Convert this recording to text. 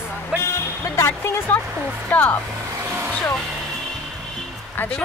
But that thing is not poofed up. Sure. I think.